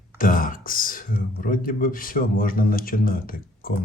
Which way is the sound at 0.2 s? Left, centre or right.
Left.